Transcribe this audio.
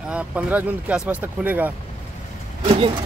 15 जून के आसपास तक खुलेगा, लेकिन।